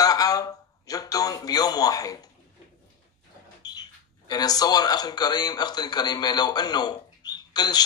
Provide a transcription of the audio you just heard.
ساعة جبتهم بيوم واحد. يعني تصور أخي الكريم، أختي الكريمة، لو أنه كل.